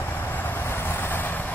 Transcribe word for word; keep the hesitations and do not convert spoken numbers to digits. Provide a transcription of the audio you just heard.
(no speech)